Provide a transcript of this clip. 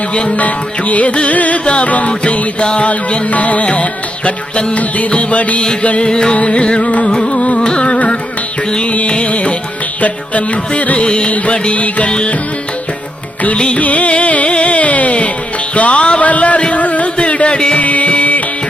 என்ன, ஏது தவம் செய்தால் என்ன, கட்டன் திருவடிகள் கிளியே, கட்டன் திருவடிகள் கிளியே காவலறிந்திடடி.